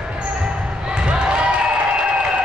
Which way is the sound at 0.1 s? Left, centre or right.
Right.